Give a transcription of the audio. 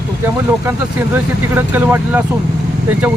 त्यामुळे लोकांचा सेंद्रिय शेतीकडे कल वाढलेला असून त्यांच्या.